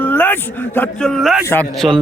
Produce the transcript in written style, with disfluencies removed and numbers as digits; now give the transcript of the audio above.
47।